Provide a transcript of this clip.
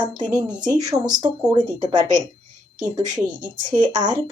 তিনি নিজেই সমস্ত করে দিতে পারবেন, কিন্তু সেই ইচ্ছে আর।